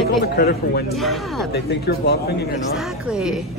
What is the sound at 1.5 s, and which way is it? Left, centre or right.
Speech, left.